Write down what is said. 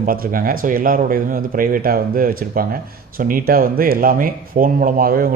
பார்த்துருக்காங்க. ஸோ எல்லாரோட இதுவுமே வந்து ப்ரைவேட்டாக வந்து வச்சுருப்பாங்க. ஸோ நீட்டாக வந்து எல்லாமே ஃபோன் மூலமாகவே.